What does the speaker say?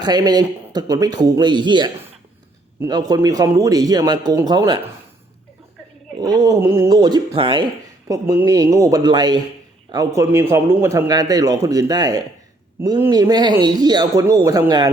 ไทยมันยังสะกดไม่ถูกเลยไอ้เหี้ย มึงเอาคนมีความรู้ดิไอ้เหี้ยมาโกงเขาน่ะ โอ้มึงโง่ชิบหาย พวกมึงนี่โง่บรรลัย เอาคนมีความรู้มาทำงานได้หลอกคนอื่นได้ มึงนี่แม่งไอ้เหี้ยเอาคนโง่มาทำงาน